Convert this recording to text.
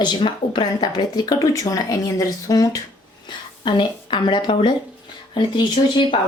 અજમા ઉપરાંત આપણે ત્રિકટુ ચૂર્ણ, એની અંદર સૂંઠ અને આમળા પાવડર અને ત્રીજો જે પાવડર.